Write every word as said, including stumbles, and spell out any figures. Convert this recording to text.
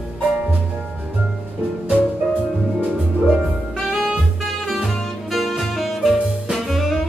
(no speech)